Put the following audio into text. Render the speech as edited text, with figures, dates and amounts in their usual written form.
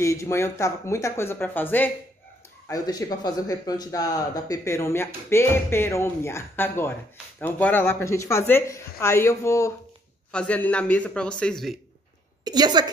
De manhã eu tava com muita coisa pra fazer. Aí eu deixei pra fazer o replante da peperômia agora. Então bora lá pra gente fazer. Aí eu vou fazer ali na mesa pra vocês verem. E essa